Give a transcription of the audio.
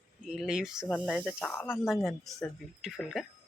ఈ లీవ్స్ వల్ల అయితే చాలా అందంగా అనిపిస్తుంది, బ్యూటిఫుల్గా.